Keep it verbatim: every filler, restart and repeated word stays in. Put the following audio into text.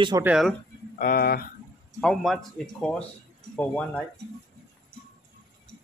This hotel, uh, how much it costs for one night?